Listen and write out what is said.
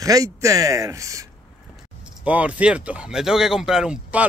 Haters. Por cierto, me tengo que comprar un palo.